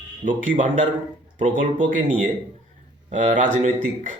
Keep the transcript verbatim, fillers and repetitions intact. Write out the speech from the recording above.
লক্ষ্মী ভাণ্ডার প্রকল্পকে নিয়ে রাজনৈতিক।